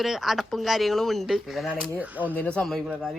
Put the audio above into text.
ഒരു അടപ്പും കാര്യങ്ങളും ഉണ്ട്. ഇവനാണെങ്കിൽ ഒന്നിനും സമ്മതിക്കില്ല. കാര്യം.